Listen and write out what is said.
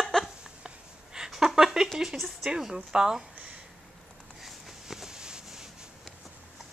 What did you just do, goofball?